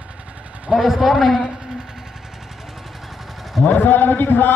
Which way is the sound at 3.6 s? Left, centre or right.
Left.